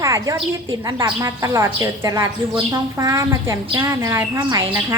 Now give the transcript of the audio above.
ค่ะยอดฮิตติดอันดับมาตลอดเจิดจรัสอยู่บนท้องฟ้ามาแจ่มจ้าในลายผ้าไหมนะคะ